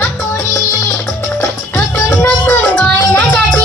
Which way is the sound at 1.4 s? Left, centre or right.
Left.